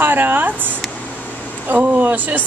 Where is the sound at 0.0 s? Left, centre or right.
Right.